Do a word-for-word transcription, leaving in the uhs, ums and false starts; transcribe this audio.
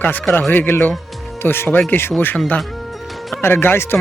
কাজ করা হয়ে গেল। তো সবাইকে শুভ সন্ধ্যা। আর গাইস।